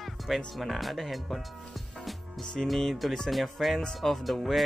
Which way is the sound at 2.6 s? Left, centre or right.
Centre.